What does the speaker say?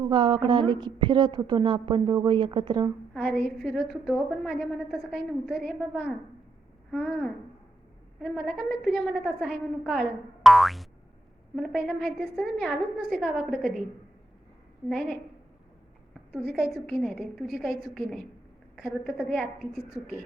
तू गावाकडे आले की फिरत होतो ना आपण दोघं एकत्र. अरे फिरत होतो, पण माझ्या मनात तसं काही नव्हतं रे बाबा. हां, अरे मला काय माहीत तुझ्या मनात असं आहे म्हणून काळं. मला पहिला माहिती असतं ना, मी आलोच नसते गावाकडं कधी. नाही नाही, तुझी काही चुकी नाही रे, तुझी काही चुकी नाही. खरं तर सगळी आत्तीचीच चुकी आहे.